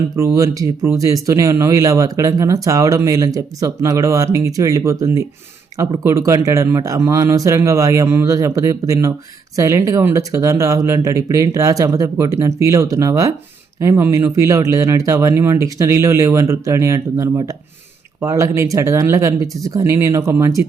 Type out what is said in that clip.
Prove చేస్తూనే ఉన్నావు, ఇలా బతకడం కన్నా చావడం మేలు అని చెప్పి స్వప్న కూడా వార్నింగ్ ఇచ్చి వెళ్ళిపోతుంది. అప్పుడు కొడుకు అంటాడనమాట, అమ్మ అనవసరంగా వాగి అమ్మమ్మతో చెంపదెబ్బ తిన్నావు, సైలెంట్గా ఉండొచ్చు కదా అని రాహుల్ అంటాడు. ఇప్పుడు ఏంటి రా చెంపదెబ్బ కొట్టిందని ఫీల్ అవుతున్నావా? ఏ మమ్మీ నువ్వు ఫీల్ అవ్వట్లేదు అని అడిగితే అవన్నీ మన డిక్షనరీలో లేవు అని రుద్రాణి అంటుందన్నమాట. వాళ్ళకి నేను చెడ్డదానిలా కనిపించచ్చు, కానీ నేను ఒక మంచి